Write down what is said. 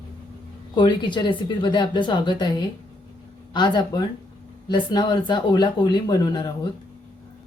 कोळी kitchen रेसिपीजमध्ये आपलं स्वागत आहे. आज आपण लसणावरचा ओला कोळीम बनवणार आहोत.